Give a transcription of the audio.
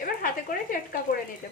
এবার হাতে করে টেটকা করে নিতে।